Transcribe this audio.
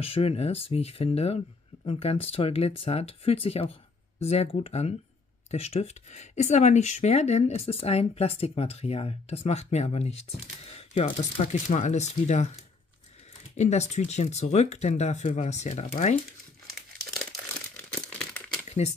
Schön ist, wie ich finde, und ganz toll glitzert. Fühlt sich auch sehr gut an, der Stift. Ist aber nicht schwer, denn es ist ein Plastikmaterial. Das macht mir aber nichts. Ja, das packe ich mal alles wieder in das Tütchen zurück, denn dafür war es ja dabei.